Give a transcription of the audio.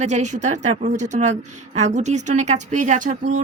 জারি সুতার, তারপর হচ্ছে তোমরা গুটি স্টোনের কাজ পেয়ে যাচ্ছ। আর পুরো।